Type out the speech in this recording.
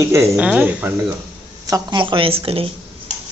పండుగ. తొక్క ముఖం వేసుకుని.